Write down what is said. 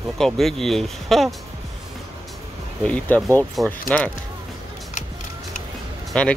Look how big he is. They eat that boat for a snack. Man, they